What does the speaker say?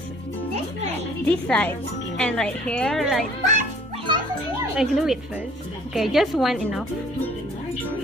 This way. This side. And right here, right. I glue it first. Okay, just one enough.